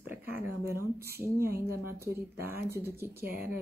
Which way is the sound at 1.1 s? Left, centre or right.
Centre.